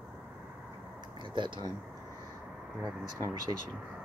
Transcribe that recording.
At that time, we were having this conversation.